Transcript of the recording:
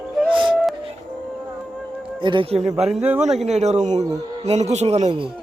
এটা কি এমনি বারিন্দা হইব নাকি না এটা রুম হইব না গোসলখানা হইব?